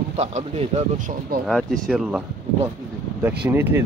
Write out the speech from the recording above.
نطعم ليه دابا ان شاء الله. هاتي سير الله. الله. داكشي نيت اللي.